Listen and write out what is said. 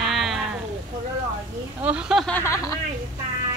โอ้โหคนหล่อๆอย่างนี้ โอ้ ง่ายจะตาย